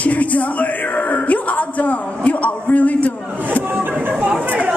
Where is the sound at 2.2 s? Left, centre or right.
Left.